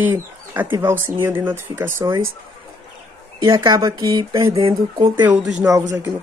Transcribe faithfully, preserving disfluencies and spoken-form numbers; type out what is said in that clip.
Ativar o sininho de notificações e acaba aqui perdendo conteúdos novos aqui no